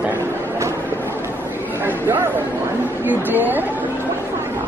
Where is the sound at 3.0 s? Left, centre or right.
Right.